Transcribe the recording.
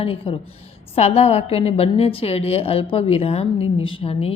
કરો. સાદા વાક્યોને બંને છેડે અલ્પવિરામની નિશાની.